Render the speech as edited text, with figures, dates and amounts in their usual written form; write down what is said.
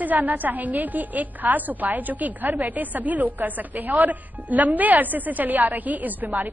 जानना चाहेंगे कि एक खास उपाय जो कि घर बैठे सभी लोग कर सकते हैं और लंबे अरसे से चली आ रही इस बीमारी।